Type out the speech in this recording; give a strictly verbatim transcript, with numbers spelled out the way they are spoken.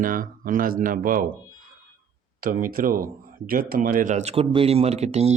અનાજના ભાવ. તો મિત્રો, જો તમારે રાજકોટ બેડી માર્કેટિંગ.